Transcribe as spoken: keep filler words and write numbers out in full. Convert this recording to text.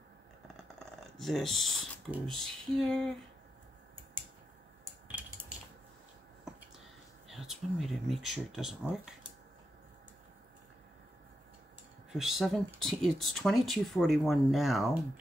Uh, this goes here. That's one way to make sure it doesn't work. For seventeen, it's twenty-two forty-one now.